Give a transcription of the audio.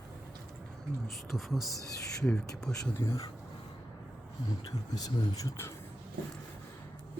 Mustafa Şevki Paşa diyor. Onun türbesi mevcut.